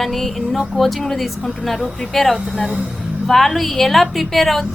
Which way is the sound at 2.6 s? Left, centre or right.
Right.